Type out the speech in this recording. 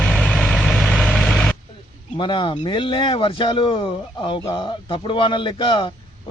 మన మేల్నే వర్షాలు ఒక తప్పుడు వానలు లెక్క.